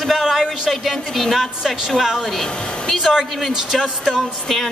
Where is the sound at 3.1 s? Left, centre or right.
Centre.